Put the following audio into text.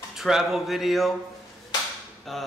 Travel video.